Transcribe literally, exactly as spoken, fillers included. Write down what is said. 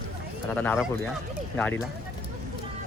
तर आता नारळ फोडूया गाडीला.